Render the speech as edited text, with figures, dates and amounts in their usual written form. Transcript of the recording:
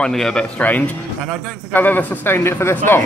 Finding it a bit strange, and I don't think I've ever sustained it for this long.